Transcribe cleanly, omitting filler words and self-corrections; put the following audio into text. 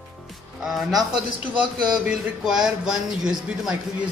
Now for this to work, we'll require one USB to micro USB.